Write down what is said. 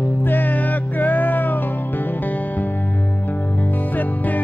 There, girl. Sit there.